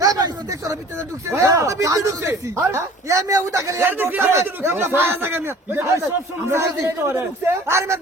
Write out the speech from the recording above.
দেখছো না ভিতরে ঢুকছে? ভিতরে ঢুকছে। এ মিয়া উদা গেলে মায়া জায়গা মিয়া। আরে।